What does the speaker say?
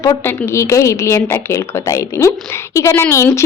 Support ನನಗೆ ಈಗ ಇರಲಿ ಅಂತ ಕೇಳ್ಕೊತಾ ಇದ್ದೀನಿ. ಈಗ ನಾನು.